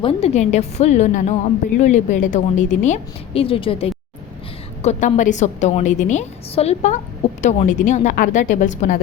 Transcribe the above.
ಒಂದು ಗೆಂಡೆ ಫುಲ್ಲು ನಾನು ಬೆಳ್ಳುಳ್ಳಿ ಬೇಳೆ ತೊಗೊಂಡಿದ್ದೀನಿ. ಇದ್ರ ಜೊತೆಗೆ ಕೊತ್ತಂಬರಿ ಸೊಪ್ಪು ತೊಗೊಂಡಿದ್ದೀನಿ, ಸ್ವಲ್ಪ ಉಪ್ಪು ತೊಗೊಂಡಿದ್ದೀನಿ, ಒಂದು ಅರ್ಧ ಟೇಬಲ್ ಸ್ಪೂನ್.